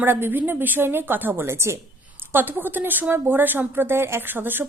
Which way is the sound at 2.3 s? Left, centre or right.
Right.